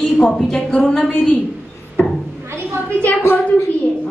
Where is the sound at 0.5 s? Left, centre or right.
Left.